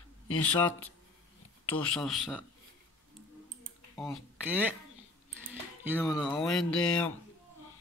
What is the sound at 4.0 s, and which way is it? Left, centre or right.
Speech, centre.